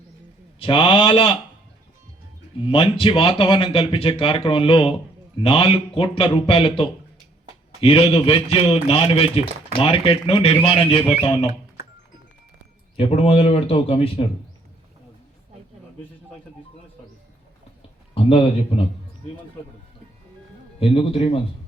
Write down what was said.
చాలా మంచి వాతావరణం కల్పించే కార్యక్రమంలో 4 కోట్ల రూపాయలతో ఈరోజు veg, non veg మార్కెట్ను నిర్మాణం చేయబోతా ఉన్నాం. ఎప్పుడు మొదలు పెడతావు కమిషనర్? అందాదా చెప్పు నాకు. ఎందుకు 3 మంత్స్?